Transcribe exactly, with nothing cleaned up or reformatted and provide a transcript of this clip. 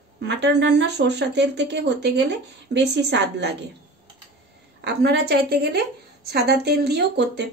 Mutton রান্না সরষা তেল থেকে হতে গেলে বেশি স্বাদ লাগে। আপনারা চাইতে গেলে সাদা তেল দিয়েও করতে।